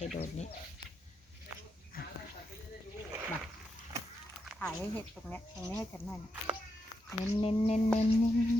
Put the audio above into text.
โดนนี้ อ่ะ มา ถ่ายให้เห็นตรงเนี้ย ตรงนี้ให้ฉันหน่อยนะ เน้นเน้นเน้นเน้นเน้น